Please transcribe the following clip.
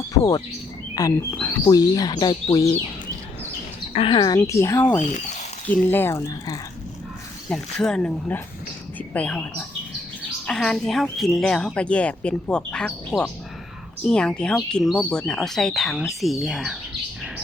โพด อันปุ๋ยค่ะ ได้ปุ๋ย อาหารที่เฮากินแล้วนะคะ นั่นเครือหนึ่งเนาะ สิไปฮอดว่า อาหารที่เฮากินแล้วเฮาก็แยกเป็นพวกผักพวก อีหยังที่เฮากินบ่เบิดนะเอาใส่ถังสีค่ะ